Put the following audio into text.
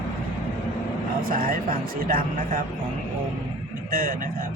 เอาสายฝั่งสีดำนะครับของโอห์มมิเตอร์นะครับ